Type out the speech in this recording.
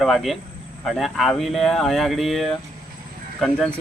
વાગે અને આવીને અહીંયા આગળ કંચનસિંહ.